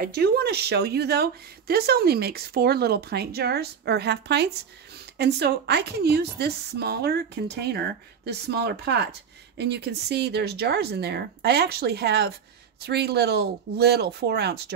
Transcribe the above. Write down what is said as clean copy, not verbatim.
I do want to show you though, this only makes 4 little pint jars or half pints. And so I can use this smaller container, this smaller pot, and you can see there's jars in there. I actually have 3 little 4-ounce jars.